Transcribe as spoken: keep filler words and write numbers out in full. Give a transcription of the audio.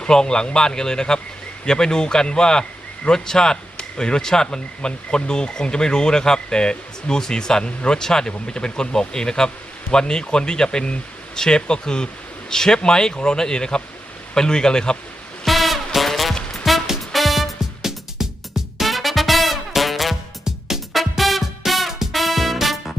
คลองหลังบ้านกันเลยนะครับ เดี๋ยวไปดูกันว่ารสชาติเอ้ยรสชาติมันมันคนดูคงจะไม่รู้นะครับ แต่ดูสีสันรสชาติเดี๋ยวผมจะเป็นคนบอกเองนะครับ วันนี้คนที่จะเป็นเชฟก็คือเชฟไมค์ของเรานั่นเองนะครับ ไปลุยกันเลยครับ